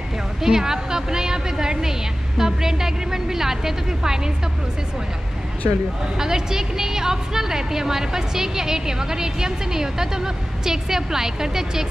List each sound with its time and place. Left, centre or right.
0.4 s a woman's voice: centre
6.1 s a woman's voice: centre